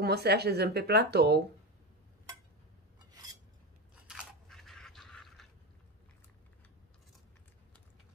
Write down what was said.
Acum o să-i așezăm pe platou.